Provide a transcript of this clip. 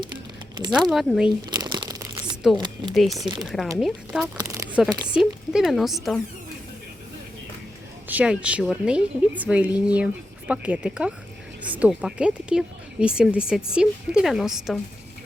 Заварний 110 грамів, так, 47,90. Чай чорний від своєї лінії в пакетиках 100 пакетиків 87,90.